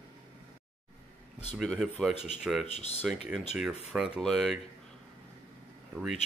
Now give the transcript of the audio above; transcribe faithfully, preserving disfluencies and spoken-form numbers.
This will be the hip flexor stretch. Just sink into your front leg, reach.